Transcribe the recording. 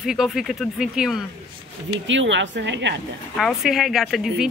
Fica tudo 21? 21, alça regata. Alça e regata de